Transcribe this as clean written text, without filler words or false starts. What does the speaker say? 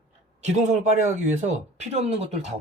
기동성을 빠르게 하기 위해서 필요 없는 것들 다.